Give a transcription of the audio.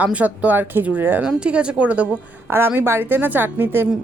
আমসত্ত্ব আর খেজুরের। বললাম ঠিক আছে করে দেবো। আর আমি বাড়িতে না চাটনিতে